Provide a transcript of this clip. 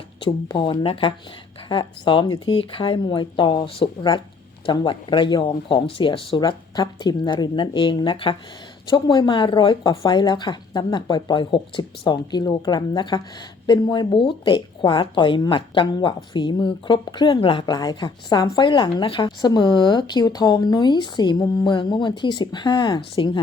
ชุมพรนะคะค่ะซ้อมอยู่ที่ค่ายมวยต่อสุรัตน์จังหวัดระยองของเสี่ยสุรัตน์ทัพทิมนรินทร์นั่นเองนะคะ ชกมวยมา100กว่าไฟต์แล้วค่ะ น้ำหนักปล่อยๆ 62 กิโลกรัมนะคะ เป็นมวยบู๊เตะขวาต่อยหมัดจังหวะฝีมือครบเครื่องหลากหลายค่ะ 3 ไฟต์หลังนะคะ เสมอคิวทองนุ้ยสี่มุมเมืองเมื่อวันที่ 15 สิงหา